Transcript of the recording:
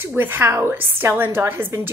With how Stella and Dot has been